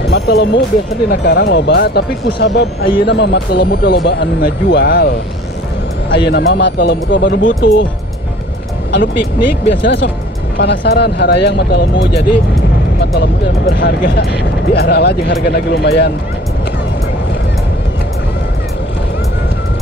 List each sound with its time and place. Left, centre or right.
0.1 s speech: left
8.9 s speech: left
10.6 s speech: left
13.7 s speech: left